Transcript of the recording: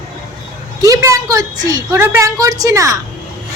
কি প্র্যাঙ্ক করছি? কোনো প্র্যাঙ্ক করছি না।